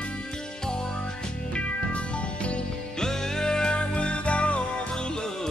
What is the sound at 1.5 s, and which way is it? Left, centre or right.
Music, left.